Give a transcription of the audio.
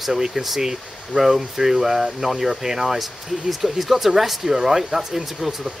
So we can see Rome through non-European eyes. He's got to rescue her, right? That's integral to the